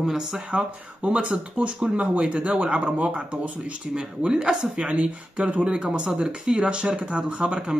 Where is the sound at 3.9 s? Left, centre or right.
Right.